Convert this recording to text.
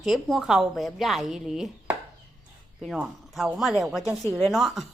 เจ็บหัวเข่าแบบยายอีหลี พี่น้อง เฒ่ามาแล้วก็จั่งซี้เลยเนาะ